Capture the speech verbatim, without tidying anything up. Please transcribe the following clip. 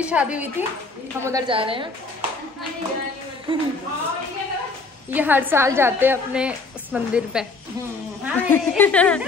शादी हुई थी, हम उधर जा रहे हैं। ये हर साल जाते हैं अपने उस मंदिर पे।